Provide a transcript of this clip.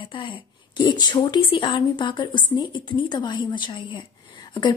कहता है कि एक छोटी सी आर्मी पाकर उसने इतनी तबाही मचाई है, अगर।